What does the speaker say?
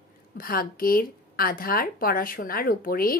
ভাগ্যের আধার পড়াশোনার উপরেই।